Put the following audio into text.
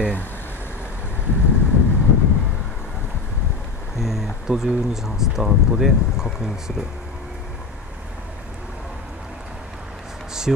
12時半スタートで確認する。使